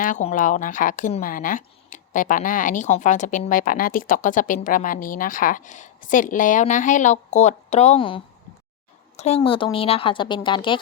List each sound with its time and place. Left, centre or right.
0.0 s a woman's voice: left